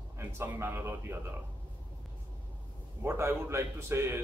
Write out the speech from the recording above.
in some manner or the other. What I would like to say